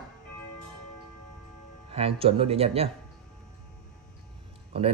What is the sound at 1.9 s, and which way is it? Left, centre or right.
Speech, centre.